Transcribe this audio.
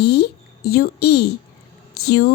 U E, Q.